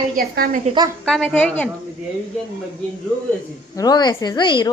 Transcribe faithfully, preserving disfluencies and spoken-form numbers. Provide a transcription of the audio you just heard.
આવી ગયા કામેથી, કા કામેથી આવી ગયા ને? કામેથી આવી ગયા ને, મારી બેન રોવે છે. રોવે છે જોઈ.